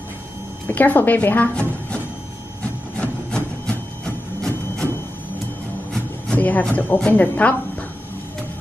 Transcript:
Be careful, baby, huh? So you have to open the top.